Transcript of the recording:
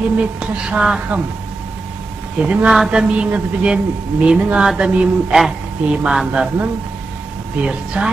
Merhemetli şahym, siziň adamyňyz bilen meniň adamymyň ähti-peýmanlarynyň berjaý.